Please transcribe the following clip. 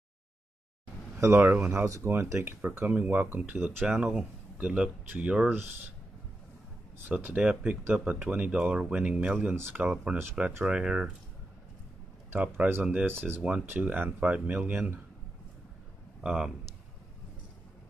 Hello everyone, how's it going? Thank you for coming. Welcome to the channel. Good luck to yours. So today I picked up a $20 Winning Millions California scratch right here. Top prize on this is 1, 2, and 5 million.